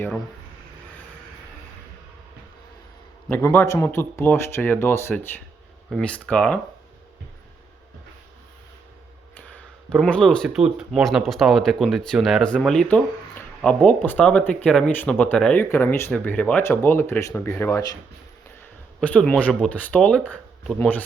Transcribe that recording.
Як ми бачимо, тут площа є досить вмістка. При можливості тут можна поставити кондиціонер зима-літо, або поставити керамічну батарею, керамічний обігрівач або електричний обігрівач. Ось тут може бути столик, тут може